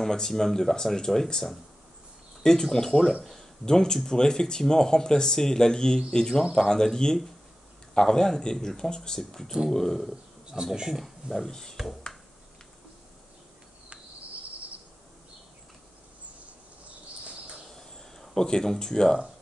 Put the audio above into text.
Maximum de Vercingétorix, et tu contrôles. Donc tu pourrais effectivement remplacer l'allié Éduin par un allié Arverne, et je pense que c'est plutôt un bon coup. Bah oui. Ok, donc tu as